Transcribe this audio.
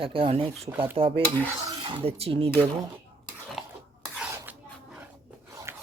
এটাকে অনেক শুকাতে হবে, চিনি দেব।